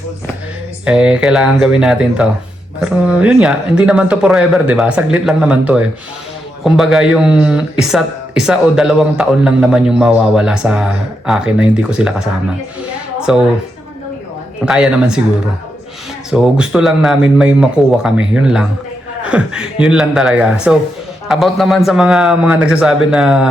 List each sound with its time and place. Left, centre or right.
0.9 s speech: centre
13.1 s a sound: centre
14.6 s speech: centre
16.3 s speech: centre